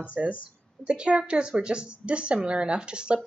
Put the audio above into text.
But the characters were just dissimilar enough to slip.